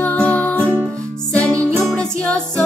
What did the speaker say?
Ese niño precioso.